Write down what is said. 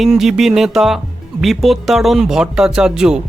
আইনজীবী নেতা বিপত্তারণ ভট্টাচার্য।